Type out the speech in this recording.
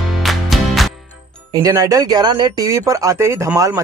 Indian idol 11 ने TV पर आते ही धमाल।